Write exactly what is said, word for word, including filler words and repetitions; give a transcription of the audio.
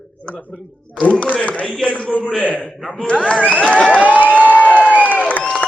கும்பிடு, கையெடுத்து கும்பிடு. நம்ம.